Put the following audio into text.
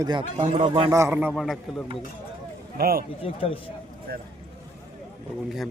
मध्ये हा तांबडा बांडा, हरणा बांडा कलर मध्ये. भाव 41. बघून घ्या.